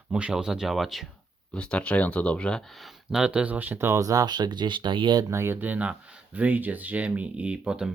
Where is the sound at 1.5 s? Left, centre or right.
Centre.